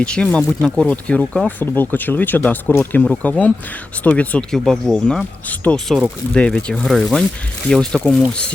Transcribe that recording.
Мабуть, на короткий рукав, футболка чоловіча, да, з коротким рукавом, 100% бавовна, 149 гривень. Є ось такому.